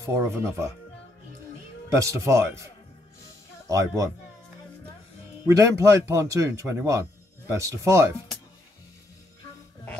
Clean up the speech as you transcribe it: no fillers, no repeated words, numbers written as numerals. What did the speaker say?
Four of another. Best of five. I won. We then played Pontoon 21. Best of five.